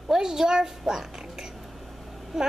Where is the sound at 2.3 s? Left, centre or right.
Centre.